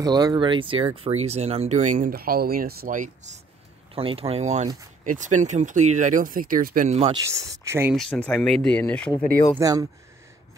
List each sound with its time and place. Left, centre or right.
0.0 s speech: centre; by 3.3 s right
3.9 s speech: right
7.2 s speech: centre
7.9 s speech: centre
9.6 s speech: centre